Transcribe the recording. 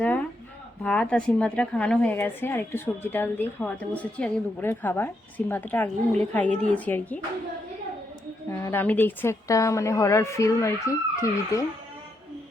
ভাত আর সিম ভাতটা খাওয়ানো হয়ে গেছে, আর একটু সবজি ডাল দিয়ে খাওয়াতে বসেছি। আজকে দুপুরের খাবার সিম ভাতটা আগেই মুলে খাইয়ে দিয়েছি আর কি। আর আমি দেখছি একটা মানে হরার ফিল্ম আর কি টিভিতে।